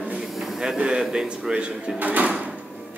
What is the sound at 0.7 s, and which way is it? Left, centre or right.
Speech, centre.